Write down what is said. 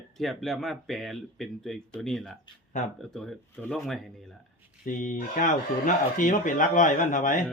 เทียบแล้วมาแปลเป็นตัวนี้ล่ะ ครับ ตัวลงไว้ให้นี่ล่ะ 490นะเอา4มาเป็นหลักร้อยวันเท่าไหร่